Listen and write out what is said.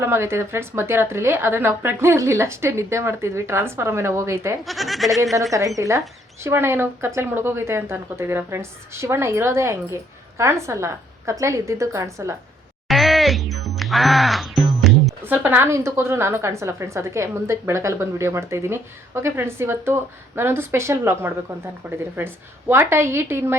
ಆಗೈತೆ ಫ್ರೆಂಡ್ಸ್ ಮಧ್ಯರಾತ್ರಿಲಿ. ಆದರೆ ನಾವು ಪ್ರಜ್ಞೆ ಇರಲಿಲ್ಲ ಅಷ್ಟೇ, ನಿದ್ದೆ ಮಾಡ್ತಿದ್ವಿ. ಟ್ರಾನ್ಸ್ಫಾರ್ಮ್ ಏನೋ ಹೋಗೈತೆ, ಬೆಳಗ್ಗೆಯಿಂದನೂ ಕರೆಂಟ್ ಇಲ್ಲ. ಶಿವಣ್ಣ ಏನೋ ಕತ್ಲಲ್ಲಿ ಮುಳುಗೋಗೈತೆ ಅಂತ ಅನ್ಕೋತಿದ್ದೀರಾ ಫ್ರೆಂಡ್ಸ್. ಶಿವಣ್ಣ ಇರೋದೇ ಹಂಗೆ, ಕಾಣಿಸಲ್ಲ, ಕತ್ಲಲ್ಲಿ ಇದ್ದಿದ್ದು ಕಾಣಿಸಲ್ಲ. ಸ್ವಲ್ಪ ನಾನು ಹಿಂದಕ್ಕೆ ಹೋದ್ರೂ ನಾನು ಕಾಣಿಸಲ್ಲ ಫ್ರೆಂಡ್ಸ್. ಅದಕ್ಕೆ ಮುಂದಕ್ಕೆ ಬೆಳಕಲ್ಲಿ ಬಂದು ವಿಡಿಯೋ ಮಾಡ್ತಾ ಇದ್ದೀನಿ. ಓಕೆ ಫ್ರೆಂಡ್ಸ್, ಇವತ್ತು ನಾನೊಂದು ಸ್ಪೆಷಲ್ ವ್ಲಾಗ್ ಮಾಡಬೇಕು ಅಂತ ಅಂದ್ಕೊಂಡಿದ್ದೀನಿ friends. What I eat in my